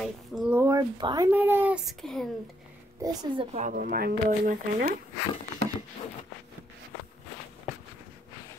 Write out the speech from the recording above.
Floor by my desk, and this is the problem I'm going with right now.